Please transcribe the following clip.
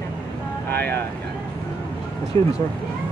Yeah. Excuse me, sir.